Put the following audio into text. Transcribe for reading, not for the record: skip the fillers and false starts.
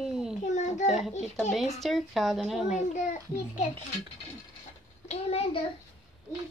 A terra aqui tá bem estercada, né, amor? Quem mandou?